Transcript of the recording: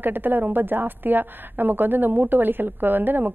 கட்டத்தில் ரொம்ப ஜாஸ்தியாக நமக்கு வந்து இந்த மூட்டு வலிகளுக்கு வந்து நமக்கு.